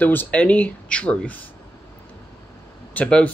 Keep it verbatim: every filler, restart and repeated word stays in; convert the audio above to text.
There was any truth to both.